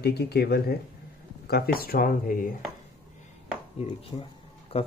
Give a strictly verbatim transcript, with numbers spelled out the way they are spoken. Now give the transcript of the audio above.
की केबल है, काफ़ी स्ट्रॉन्ग है ये। ये देखिए। काफ़ी।